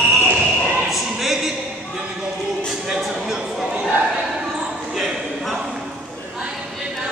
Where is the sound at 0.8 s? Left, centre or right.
Centre.